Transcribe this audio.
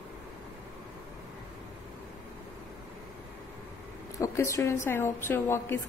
Okay students, I hope your work is